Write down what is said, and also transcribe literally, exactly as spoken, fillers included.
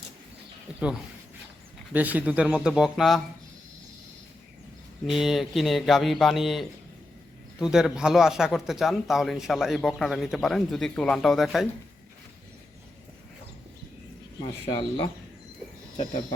একটু বেশি দুধের মধ্যে বকনা নিয়ে কিনে গাভী বানিয়ে দুধের ভালো আশা করতে চান, তাহলে ইনশাল্লাহ এই বকনাটা নিতে পারেন। যদি একটু উলানটাও দেখাই, মাশাআল্লাহ, চারটা।